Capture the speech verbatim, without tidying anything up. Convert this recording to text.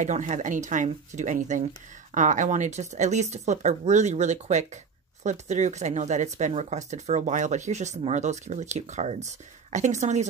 I don't have any time to do anything. Uh, I want to just at least flip a really, really quick flip through because I know that it's been requested for a while, but here's just some more of those really cute cards. I think some of these